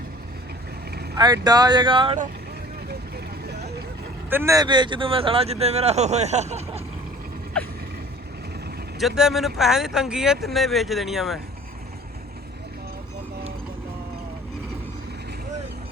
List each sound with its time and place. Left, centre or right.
1.1 s speech: centre
4.3 s speech: centre; by 6.8 s right
9.0 s speech: centre